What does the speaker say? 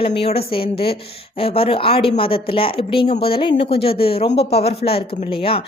கிழமையோடு சேர்ந்து வரும் ஆடி மாதத்தில் இப்படிங்கும் போதெல்லாம் இன்னும் கொஞ்சம் அது ரொம்ப பவர்ஃபுல்லாக இருக்கும் இல்லையா?